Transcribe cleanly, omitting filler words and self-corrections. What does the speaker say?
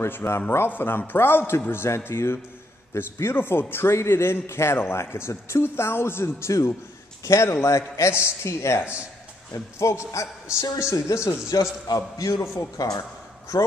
Richmond. I'm Ralph, and I'm proud to present to you this beautiful traded-in Cadillac. It's a 2002 Cadillac STS. And folks, seriously, this is just a beautiful car.